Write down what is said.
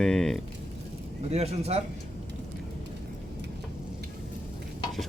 ঘুরে আসুন স্যার। শেষ।